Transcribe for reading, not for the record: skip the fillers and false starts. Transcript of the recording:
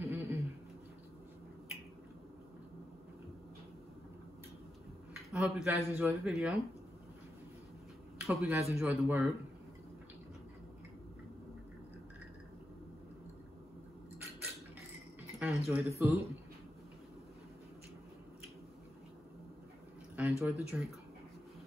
I hope you guys enjoyed the video. Hope you guys enjoyed the word. I enjoyed the food. I enjoyed the drink.